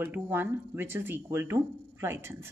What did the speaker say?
To 1, which is equal to right answer.